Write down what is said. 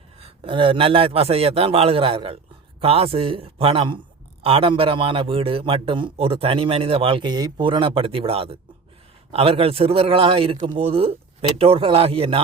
நல்ல வசதியைத்தான் வாழுகிறார்கள். காசு, பணம், ஆடம்பரமான வீடு மட்டும் ஒரு தனி மனித வாழ்க்கையை பூரணப்படுத்தி விடாது. அவர்கள் சிறுவர்களாக இருக்கும்போது பெற்றோர்களாகிய